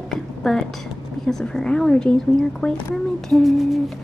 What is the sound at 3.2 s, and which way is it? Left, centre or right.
Humming, centre.